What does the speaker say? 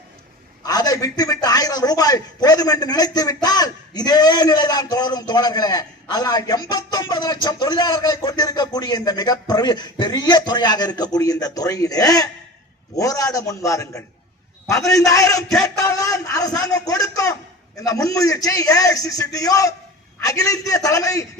அதை விட்டு விட்டு 1000 ரூபாய் போதும் என்று நினைத்து விட்டால் இதே நிலைதான் தொடரும் தோழர்களே. அதனால் 89 லட்சம் தொழிலாளர்களை கொண்டிருக்கக்கூடிய இந்த மிக பெரிய துறையாக இருக்கக்கூடிய இந்த துறையிலே போராட முன்வாருங்கள். 15,000 கேட்டால்தான் அரசாங்கம் கொடுக்கும். இந்த முன்முயற்சியை AICCTU அகில இந்திய தலைமை.